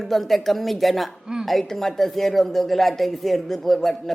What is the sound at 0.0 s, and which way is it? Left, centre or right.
Speech, centre.